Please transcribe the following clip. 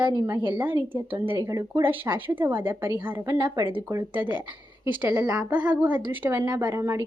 ನಿಮ್ಮ ಎಲ್ಲ ರೀತಿಯ ತೊಂದರೆಗಳು ಕೂಡ ಶಾಶ್ವತವಾದ ಪರಿಹಾರವನ್ನು ಪಡೆದುಕೊಳ್ಳುತ್ತದೆ. ಇಷ್ಟೆಲ್ಲ ಲಾಭ ಹಾಗೂ ಅದೃಷ್ಟವನ್ನು ಬರಮಾಡಿ.